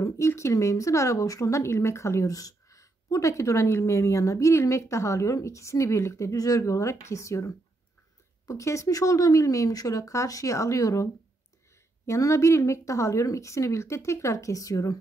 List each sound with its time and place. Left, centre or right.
0.0 s a woman's voice: left
12.1 s a woman's voice: left